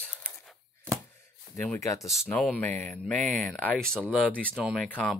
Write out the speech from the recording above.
Then we got the Snowman. Man, I used to love these Snowman comic